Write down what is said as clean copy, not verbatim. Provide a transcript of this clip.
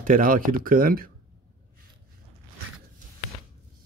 Lateral aqui do câmbio.